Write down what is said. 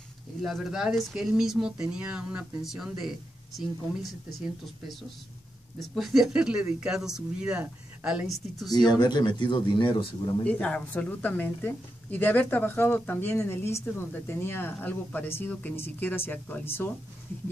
La verdad es que él mismo tenía una pensión de 5,700 pesos, después de haberle dedicado su vida a la institución. Y haberle metido dinero, seguramente. Absolutamente. Y de haber trabajado también en el ISSSTE, donde tenía algo parecido que ni siquiera se actualizó.